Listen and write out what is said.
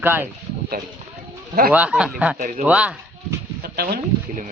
काय? उतारी. वा. पहिली उतारी जवळ. वा. 57. किलोमीटर.